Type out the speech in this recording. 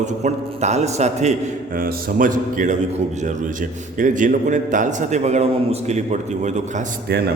છું, પણ તાલ સાથે સમજ કેળવવી ખૂબ જરૂરી છે. એટલે જે લોકોને તાલ સાથે વગાડવામાં મુશ્કેલી પડતી હોય તો ખાસ ધ્યાન.